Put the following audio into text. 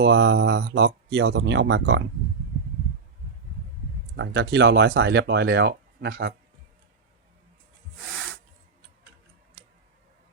ตัวล็อกเกลียวตรงนี้ออกมาก่อน หลังจากที่เราร้อยสายเรียบร้อยแล้วนะครับ